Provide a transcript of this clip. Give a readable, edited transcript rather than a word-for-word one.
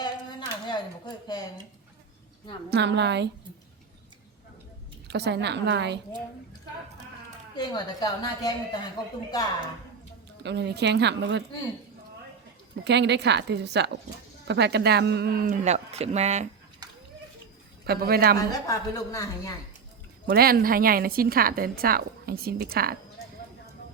งหน้าแถวนี่บ่เคยแข็ง น้ำลาย ก็ใส่น้ำลาย เก่งว่าแต่เก่าหน้าแข็งมีแต่ให้เขาตุ้มกา เอาในแข้งหักแล้วว่า บ่แข้งได้ขาดที่เสาไปพากระดำแล้วขึ้นมาไปบ่ไปดำ แล้วพาไปลงหน้าหายใหญ่ บ่แล้วอันหายใหญ่นะชิ้นขาดแต่เช้าให้ชิ้นไปขาด